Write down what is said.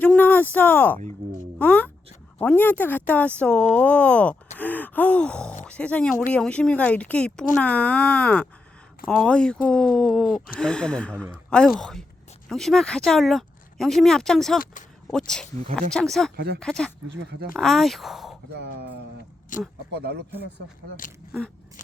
중 나왔어. 아이고. 어? 참. 언니한테 갔다 왔어. 아우, 세상에 우리 영심이가 이렇게 이쁘구나. 아이고. 깜깜한 밤에. 아유, 영심아 가자 얼른. 영심이 앞장서. 오치. 응, 가자. 앞장서. 가자. 가자. 영심아 가자. 아이고. 가자. 아빠 난로 펴놨어. 가자.